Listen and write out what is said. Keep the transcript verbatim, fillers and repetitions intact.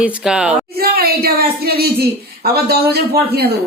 খাও। দিয়েছিলাম আর এইটা ব্যাস কিনে দিয়েছি, আবার দশ বছর পর কিনে দেবো।